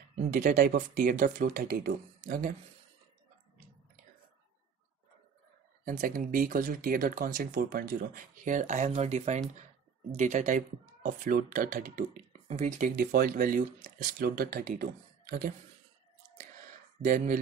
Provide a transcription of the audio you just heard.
In data type of tf.float32. Okay, and second, b equals to tf.constant 4.0. Here I have not defined data type of float.32. We'll take default value as float.32. Okay, then we'll